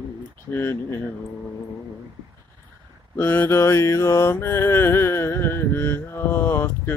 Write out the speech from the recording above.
და იღამე.